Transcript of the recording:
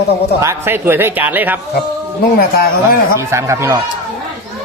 ตักใส่ถ้วยใส่จานเลยครับ ครับนุ่งหน้าตาเขาไว้นะครับ สีสันครับพี่น้อง